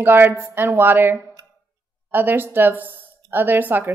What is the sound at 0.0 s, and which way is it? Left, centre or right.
A woman's voice, right.